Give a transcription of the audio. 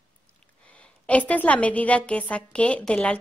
Esta es la medida que saqué del alto.